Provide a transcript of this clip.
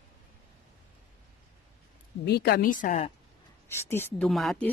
Μπήκα μέσα στις ντομάτες.